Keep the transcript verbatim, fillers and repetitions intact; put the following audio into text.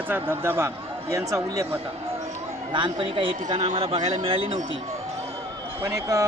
धबधबा यांचा उल्लेख होता. लहानपणी काही हे ठिकाणं आम्हाला बघायला मिळाली नव्हती, पण एक.